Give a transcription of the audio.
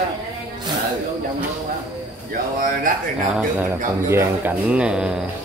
Đó, đây là không gian cảnh.